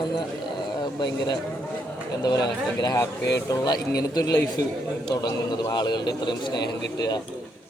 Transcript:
ഭയങ്കര, എന്താ പറയുക, ഭയങ്കര ഹാപ്പി ആയിട്ടുള്ള ഇങ്ങനത്തെ ഒരു ലൈഫ് തുടങ്ങുന്നതും ആളുകളുടെ ഇത്രയും സ്നേഹം കിട്ടുക.